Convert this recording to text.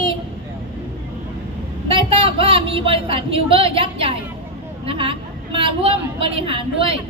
ได้ทราบว่ามีบริษัทฮิวเบอร์ยักษ์ใหญ่ นะคะ มาร่วมบริหารด้วย